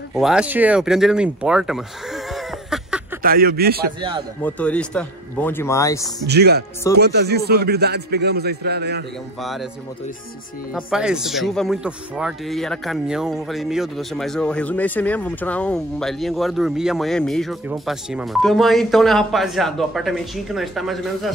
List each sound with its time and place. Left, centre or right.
0.1 s speech: centre
3.2 s a man's voice: right
4.5 s speech: centre
6.2 s a man's voice: right
9.4 s speech: centre
10.7 s speech: centre